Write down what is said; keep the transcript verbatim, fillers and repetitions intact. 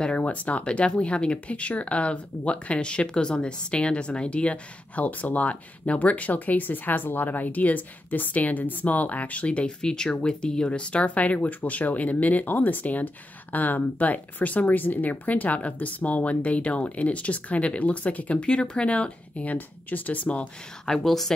Better and what's not, but definitely having a picture of what kind of ship goes on this stand as an idea helps a lot. Now, Brickshell Cases has a lot of ideas. This stand and small, actually, they feature with the Yoda Starfighter, which we'll show in a minute on the stand. Um, but for some reason in their printout of the small one, they don't. And it's just kind of, it looks like a computer printout and just as small. I will say